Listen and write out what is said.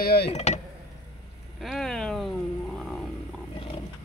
Ay.